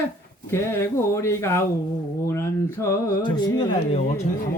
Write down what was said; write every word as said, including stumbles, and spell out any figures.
개구리가 우는 소리. 저 숨겨놔야 돼요. 저기.